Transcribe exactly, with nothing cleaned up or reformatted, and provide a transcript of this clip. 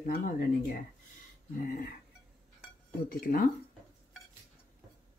இருந்தாலும் அதில் நீங்கள் ஊற்றிக்கலாம்.